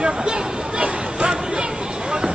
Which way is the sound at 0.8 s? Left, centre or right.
Right.